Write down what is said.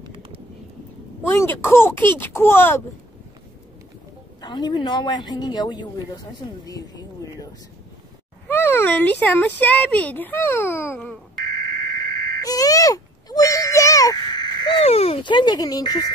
We're in the Cool Kids Club. I don't even know why I'm hanging out with you weirdos. I'm just gonna leave you weirdos. At least I'm a savage. What is that? Sounds like an interesting.